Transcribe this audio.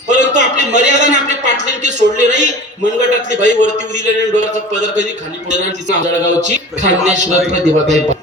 परंतु आपली मर्यादा आणि आपली पाटलींकी सोडली नाही. मनगटातली बाई वरती दिली आणि डोळ्याचा पदर कधी खाली पडला नाही. तिचा जळगावची खानदेश प्रतिभाताई.